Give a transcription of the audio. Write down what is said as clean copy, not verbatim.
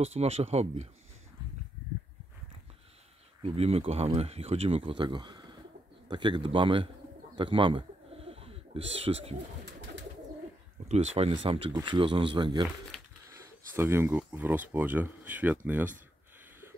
Prostu nasze hobby. Lubimy, kochamy i chodzimy koło tego. Tak jak dbamy, tak mamy. Jest z wszystkim. O, tu jest fajny samczyk, go przywiozłem z Węgier. Stawiłem go w rozpłodzie. Świetny jest.